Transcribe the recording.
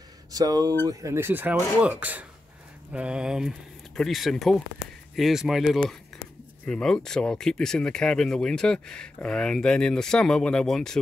So, and this is how it works. It's pretty simple. Here's my little remote, so I'll keep this in the cab in the winter, and then in the summer when I want to